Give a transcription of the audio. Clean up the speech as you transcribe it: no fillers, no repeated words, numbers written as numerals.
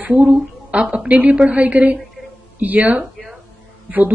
आप अपने लिए पढ़ाई करें या वो।